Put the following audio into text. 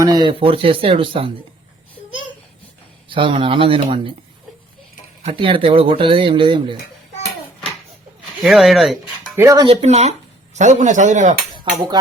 అని ఫోర్స్ చేస్తే ఏడుస్తుంది. చదవమని, అన్నం తినమని. అట్టి ఆడితే ఎవడు కొట్టలేదు, ఏం లేదు, ఏం లేదు. ఏడవ ఏడవది ఏడవని చెప్పినా చదువుకునే చదువుకునే ఆ బుక్.